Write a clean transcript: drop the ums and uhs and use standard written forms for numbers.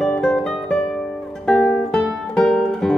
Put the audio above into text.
(no speech)